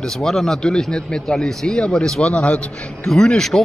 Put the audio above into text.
Das war dann natürlich nicht Metallisé, aber das waren dann halt grüne Stoffe.